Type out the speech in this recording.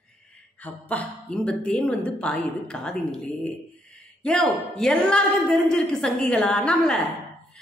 அப்பா, இன்ப தேன் வந்து பாயுது காதினிலே. ஏ எல்லாருக்கும் தெரிஞ்சிருக்கு சங்கிகளா அண்ணாமலை.